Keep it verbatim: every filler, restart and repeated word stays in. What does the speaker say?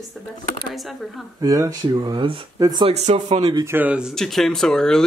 It's the best surprise ever, huh? Yeah, she was. It's like so funny because she came so early.